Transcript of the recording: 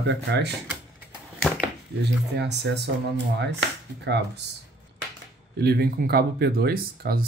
Abre a caixa e a gente tem acesso a manuais e cabos. Ele vem com cabo P2, caso